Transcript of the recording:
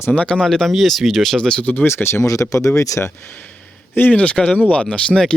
На каналі там є відео, зараз десь тут вискоче, можете подивитися. І він же ж каже: "Ну ладно, шнек".